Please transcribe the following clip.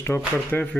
Stop करते हैं फिर।